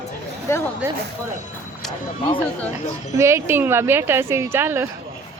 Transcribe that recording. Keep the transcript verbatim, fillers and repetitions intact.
બેહો બેહો, બીજું તો વેઇટિંગમાં બેઠા છે, ચાલો.